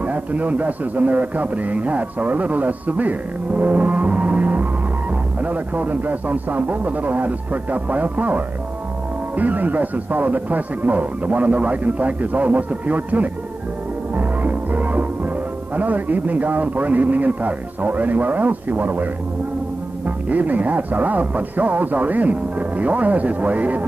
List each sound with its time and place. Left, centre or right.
0.0 s a man's voice: right
20.1 s speech: right